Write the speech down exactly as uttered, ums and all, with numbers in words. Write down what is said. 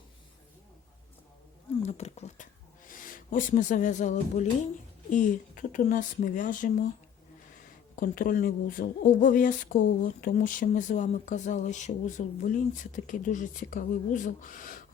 Ну, наприклад, ось ми зав'язали булінь, і тут у нас ми в'яжемо контрольний вузол. Обов'язково, тому що ми з вами казали, що вузол булінь — це такий дуже цікавий вузол.